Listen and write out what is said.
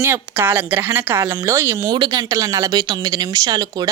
కాలం గ్రహణ కాలంలో ఈ 3 గంటల 49 నిమిషాలు కూడా.